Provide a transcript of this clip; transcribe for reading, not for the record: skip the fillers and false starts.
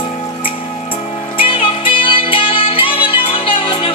Get a feeling that I never, never, never, never.